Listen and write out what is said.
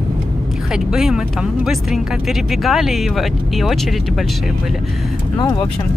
Ходьбы мы там быстренько перебегали, и очереди большие были. Ну, в общем,